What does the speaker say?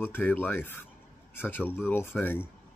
Life. Such a little thing.